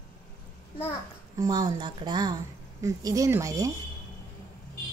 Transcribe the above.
మా. మా ఉందా అక్కడ? ఇదేంది మా ఇది?